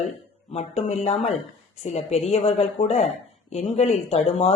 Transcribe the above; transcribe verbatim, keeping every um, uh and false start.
மட்டுமில்லாமல் சில பெரியவர்கள் கூட எண்களில் தடுமாறும்.